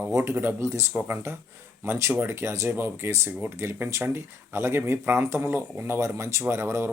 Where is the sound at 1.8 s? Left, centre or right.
Right.